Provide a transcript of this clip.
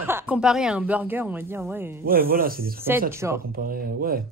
Comparé à un burger, on va dire, ouais. Ouais, voilà, c'est des trucs comme ça, tu peux pas comparer. Ouais.